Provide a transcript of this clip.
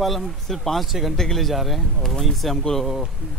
हम सिर्फ 5-6 घंटे के लिए जा रहे हैं और वहीं से हमको।